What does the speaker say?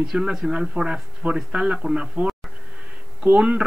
Comisión Nacional Forestal, la CONAFOR, con